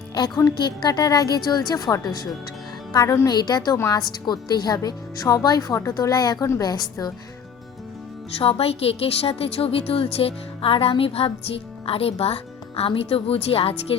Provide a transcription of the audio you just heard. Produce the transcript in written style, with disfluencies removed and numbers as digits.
এখন কেক কাটার আগে চলছে ফটোশ্যুট, কারণ এটা তো মাস্ট করতেই হবে। সবাই ফটো তোলায় এখন ব্যস্ত, সবাই কেকের সাথে ছবি তুলছে, আর আমি ভাবছি আরে বাহ, আমি তো বুঝি আজকের।